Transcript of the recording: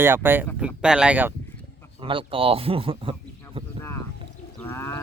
อยากไปแปะอะไรกับ มะละกอ